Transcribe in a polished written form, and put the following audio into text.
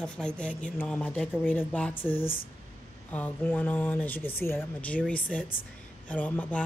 Stuff like that, getting all my decorative boxes going on. As you can see, I got my jewelry sets, got all my boxes.